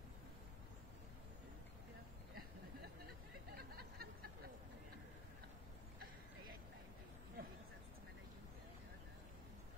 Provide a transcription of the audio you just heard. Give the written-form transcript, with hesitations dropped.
Ja, ich meine, im Gegensatz zu meiner Jugend. Ja, da.